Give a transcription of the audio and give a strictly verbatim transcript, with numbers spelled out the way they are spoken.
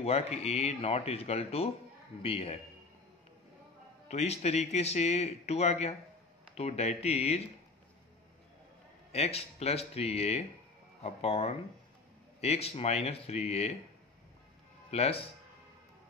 हुआ कि a not equal to b है। तो इस तरीके से टू आ गया, तो that is x plus three a upon x minus three a plus।